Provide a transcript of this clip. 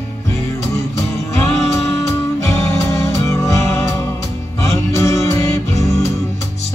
They will go round and around under a blue.